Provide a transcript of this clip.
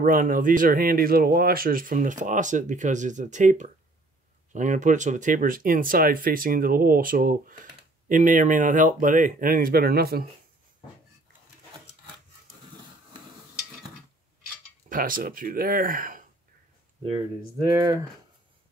Run. Now these are handy little washers from the faucet because it's a taper. So I'm going to put it so the taper is inside facing into the hole, so it may or may not help, but hey, anything's better than nothing. Pass it up through there. There it is there.